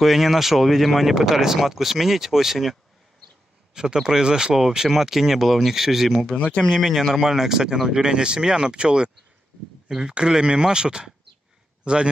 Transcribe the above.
Я не нашел. Видимо, они пытались матку сменить осенью. Что-то произошло. Вообще матки не было у них всю зиму. Но тем не менее, нормальная, кстати, на удивление семья. Но пчелы крыльями машут. Задний.